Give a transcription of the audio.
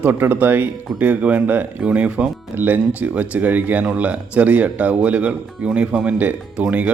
തൊട്ടടുത്തായി കുട്ടികൾക്ക് വേണ്ട യൂണിഫോം, ലഞ്ച് വെച്ച് കഴിക്കാനുള്ള ചെറിയ ടവലുകൾ, യൂണിഫോമിന്റെ തുണികൾ.